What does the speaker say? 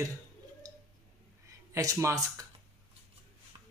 H mask.